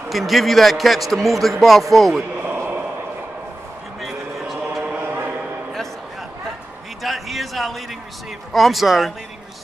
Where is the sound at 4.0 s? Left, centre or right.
Centre.